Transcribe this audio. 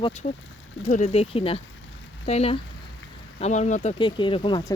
বছর ধরে দেখি না, তাই না? আমার মতো কে কে এরকম আছেন?